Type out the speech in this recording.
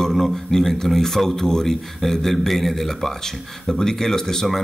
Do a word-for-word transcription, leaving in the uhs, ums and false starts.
Diventano i fautori eh, del bene e della pace. Dopodiché lo stesso